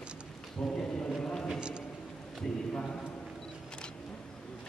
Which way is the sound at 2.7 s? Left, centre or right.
Left.